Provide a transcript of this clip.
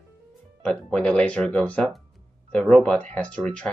But when the laser goes up, the robot has to retract.